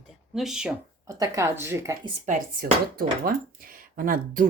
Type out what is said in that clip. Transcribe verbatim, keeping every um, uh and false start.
Ну що, отака аджика із перцю готова. Вона дуже.